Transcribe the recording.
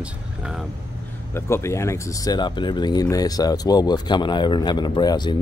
They've got the annexes set up and everything in there, so it's well worth coming over and having a browse in.